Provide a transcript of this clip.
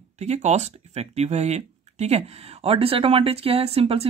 ठीक है, cost effective है ये, ठीक है। और डिसएडवांटेज क्या है, सिंपल सी।